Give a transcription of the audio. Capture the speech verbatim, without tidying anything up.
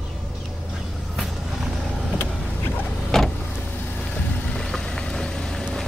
(no speech)